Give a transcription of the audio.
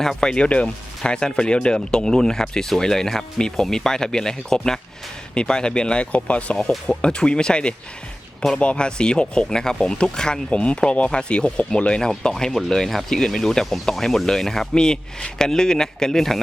นะครับไฟเลี้ยวเดิมท้ายสั้นไฟเลี้ยวเดิมตรงรุ่นนะครับสวยๆเลยนะครับมีป้ายทะเบียนอะไรให้ครบนะ มีป้ายทะเบียนอะไรให้ครบพศ66ทุยไม่ใช่ดิพรบภาษี 66 นะครับผมทุกคันผมพรบภาษี 66 หมดเลยนะผมต่อให้หมดเลยนะครับที่อื่นไม่รู้แต่ผมต่อให้หมดเลยนะครับมีกันลื่นนะกันลื่นถัง